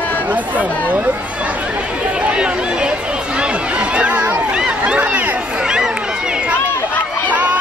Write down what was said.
Nice one, boys.